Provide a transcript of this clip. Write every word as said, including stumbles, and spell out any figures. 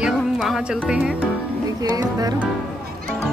अब हम वहाँ चलते हैं। देखिए इधर।